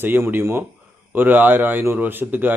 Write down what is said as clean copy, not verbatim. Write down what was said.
செய்ய முடியுமோ, ஒரு 1000 500 வருஷத்துக்கு.